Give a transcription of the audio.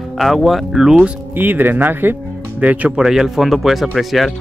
Agua, luz y drenaje. De hecho, por ahí al fondo puedes apreciar.